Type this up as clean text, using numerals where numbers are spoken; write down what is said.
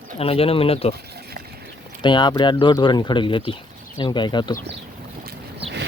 આનો જન્મ નહોતો ત્યાં આપણે આ 1.5 વર્ષની ખડેલી હતી, એમ કાંઈક હતું.